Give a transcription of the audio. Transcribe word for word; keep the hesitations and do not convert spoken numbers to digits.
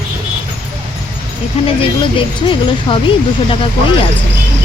এখানে যেগুলো দেখছো এগুলো সবই দুশো টাকা করেই আছে।